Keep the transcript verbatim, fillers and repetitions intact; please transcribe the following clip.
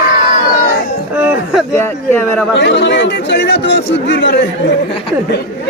Camera. চলে যা তোমার সুদীর বারে।